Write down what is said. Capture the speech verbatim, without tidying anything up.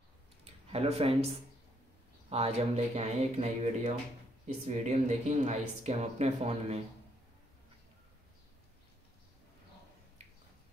Hello friends, आज हम लेके आए हैं एक नई वीडियो। इस वीडियो में देखेंगे गाइस कि हम अपने फ़ोन में।